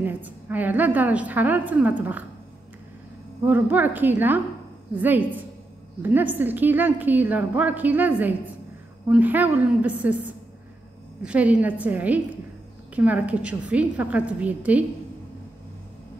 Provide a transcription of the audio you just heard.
هاي على درجه حرارة المطبخ، وربع كيلة زيت، بنفس الكيلة نكيل ربع كيلة زيت، ونحاول نبسس الفرينة تاعي كما راكي تشوفي فقط بيدي.